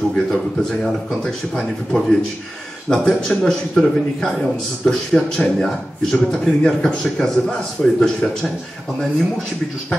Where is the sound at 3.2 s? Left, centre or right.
Centre.